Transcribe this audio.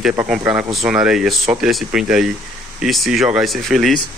Para comprar na concessionária aí, é só ter esse print aí e se jogar e ser feliz.